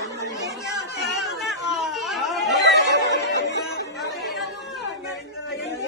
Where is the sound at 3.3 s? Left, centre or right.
Left.